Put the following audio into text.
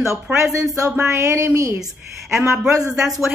The presence of my enemies. And my brothers, that's what